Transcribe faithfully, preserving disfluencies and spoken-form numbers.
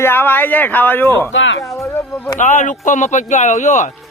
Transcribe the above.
આવા આવી જાય ખાવા જો. આ લુક્કો મફત આવ્યો જો.